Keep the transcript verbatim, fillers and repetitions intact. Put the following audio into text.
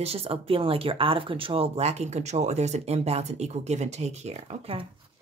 It's just a feeling like you're out of control, lacking control, or there's an imbalance and equal give and take here. Okay.